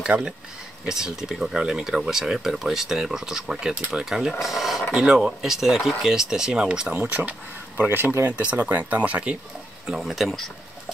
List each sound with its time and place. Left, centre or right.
0.1 s speech: centre
7.1 s speech: right
7.9 s speech: right
8.4 s speech: right
10.0 s speech: centre